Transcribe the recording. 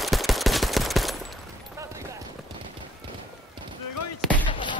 すごい。